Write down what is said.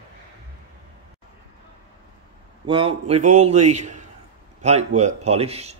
Well, with all the paintwork polished,